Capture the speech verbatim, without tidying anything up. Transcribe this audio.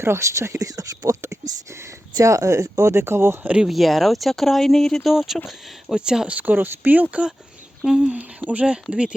Краща і зашпотаюсь. Ця е, одикаво рів'єра, оця крайній рядочок, оця скороспілка. М, Уже дивіться,